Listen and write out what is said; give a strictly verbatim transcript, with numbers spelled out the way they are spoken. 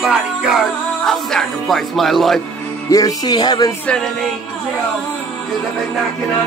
Bodyguard. I'll sacrifice my life. You see, heaven sent an angel, 'cause I've been knocking on.